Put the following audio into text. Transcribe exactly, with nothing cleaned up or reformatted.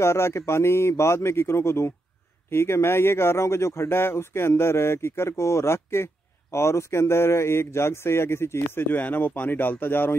कर रहा कि पानी बाद में किकरों को दूँ, ठीक है। मैं ये कर रहा हूँ कि जो खड्डा है उसके अंदर किकर को रख के और उसके अंदर एक जग से या किसी चीज़ से जो है ना वो पानी डालता जा रहा हूँ।